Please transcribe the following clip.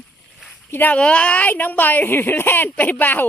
พี่น้องเอ้ย น้องบอยแล่นไปเบา